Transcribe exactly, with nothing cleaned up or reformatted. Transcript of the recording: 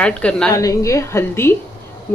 Add करना। डालेंगे हल्दी।